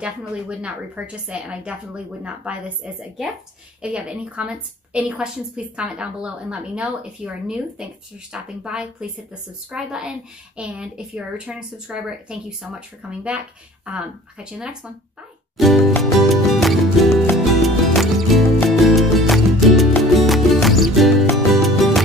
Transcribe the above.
Definitely would not repurchase it, and I definitely would not buy this as a gift. If you have any comments, any questions, please comment down below and let me know. If you are new, thanks for stopping by. Please hit the subscribe button. And if you're a returning subscriber, thank you so much for coming back. I'll catch you in the next one. Bye.